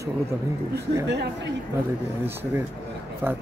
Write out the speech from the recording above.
Solo dall'industria, ma deve essere fatta.